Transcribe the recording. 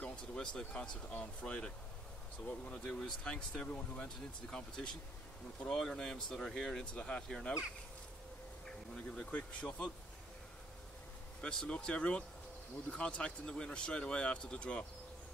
Going to the Westlife concert on Friday. So what we're going to do is thanks to everyone who entered into the competition. I'm going to put all your names that are here into the hat here now. I'm going to give it a quick shuffle. Best of luck to everyone. We'll be contacting the winner straight away after the draw.